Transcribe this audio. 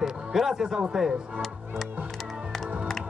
Gracias a ustedes.